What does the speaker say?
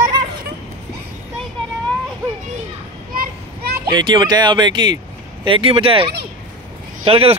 एक ही बचा है अब, एक ही बचा है। कर कर।